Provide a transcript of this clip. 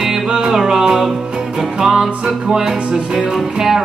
Of the consequences he'll carry.